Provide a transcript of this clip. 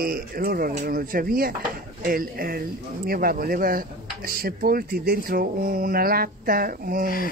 E loro erano già via e mio babbo li aveva sepolti dentro una latta, un